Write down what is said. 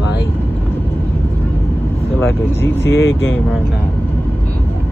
Like, feel like a GTA game right now.